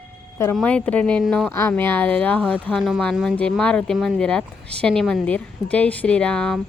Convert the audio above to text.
तर मैत्रिणींनो, आम्ही आलेलो आहोत हनुमान म्हणजे मारुती मंदिरात, शनी मंदिर. जय श्रीराम.